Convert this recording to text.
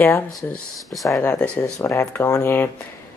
Yeah, this is, besides that, this is what I have going here.